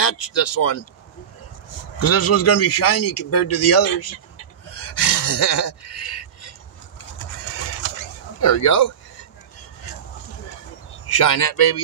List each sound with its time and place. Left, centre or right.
0.0 s speech: left
2.0 s speech: left
5.0 s a sound: left
8.4 s speech: left
11.2 s speech: left